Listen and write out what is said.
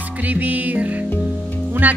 Escribir una.